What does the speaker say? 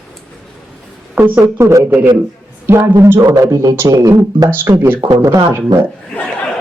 Teşekkür ederim. Yardımcı olabileceğim başka bir konu var mı?